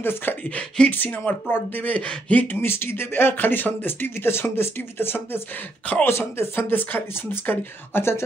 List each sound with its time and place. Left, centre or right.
0.0 s speech: left
0.6 s speech: centre
0.9 s speech: left